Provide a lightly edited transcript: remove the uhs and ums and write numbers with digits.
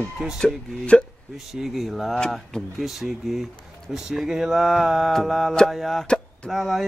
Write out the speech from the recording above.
Que eu cheguei lá, que eu cheguei lá, lá, lá, ya, lá, lá.